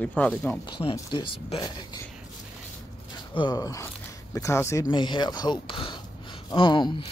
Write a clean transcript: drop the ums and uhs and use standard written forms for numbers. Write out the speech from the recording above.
Probably gonna plant this back because it may have hope.